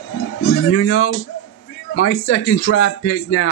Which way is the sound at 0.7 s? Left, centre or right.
Left.